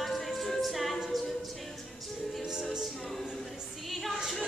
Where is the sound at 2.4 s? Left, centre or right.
Centre.